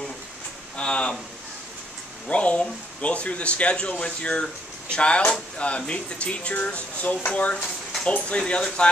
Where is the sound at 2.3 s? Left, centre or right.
Left.